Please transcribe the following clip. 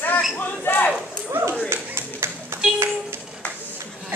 Ding.